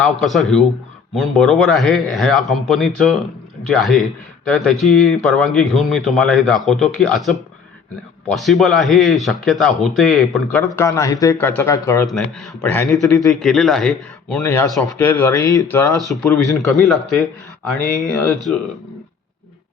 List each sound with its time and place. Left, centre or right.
0.0 s a man's voice: centre